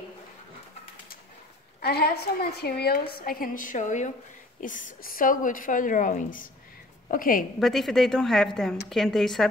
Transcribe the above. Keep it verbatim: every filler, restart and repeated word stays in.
I have some materials I can show you. It's so good for drawings. Okay. But if they don't have them, can they